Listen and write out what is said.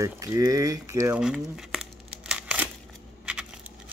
Aqui, que é um.